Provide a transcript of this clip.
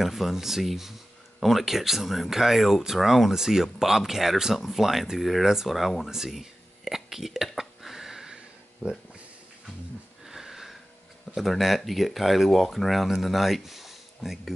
Kind of fun to see. I want to catch some of them coyotes, or I want to see a bobcat or something flying through there. That's what I want to see. Heck yeah. But other than that, you get Kylie walking around in the night. That